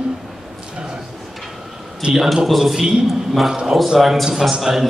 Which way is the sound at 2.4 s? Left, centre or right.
Centre.